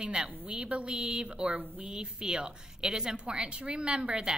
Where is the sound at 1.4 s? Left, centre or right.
Right.